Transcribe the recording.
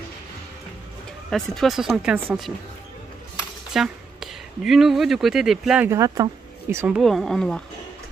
Là, c'est tout à 75 centimes. Tiens, du nouveau du côté des plats à gratin. Ils sont beaux, hein, en noir.